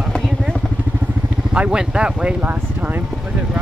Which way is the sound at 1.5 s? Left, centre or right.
Centre.